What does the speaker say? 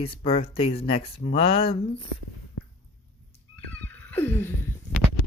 Birthday's next month.